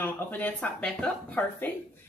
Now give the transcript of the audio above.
Open that top back up, perfect.